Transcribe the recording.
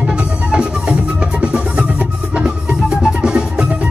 (no speech)